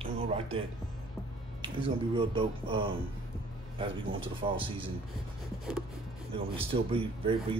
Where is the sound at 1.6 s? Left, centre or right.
Centre.